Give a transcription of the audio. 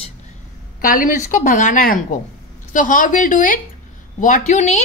काली मिर्च को भगाना है हमको। So how will do it? What you need?